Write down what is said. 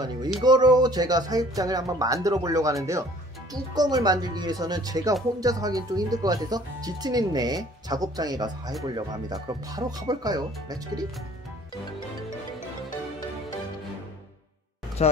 아니고 이거로 제가 사육장을 한번 만들어 보려고 하는데요. 뚜껑을 만들기 위해서는 제가 혼자서 하긴 좀 힘들 것 같아서 지트님네 작업장에 가서 해보려고 합니다. 그럼 바로 가볼까요? Let's get it! 자,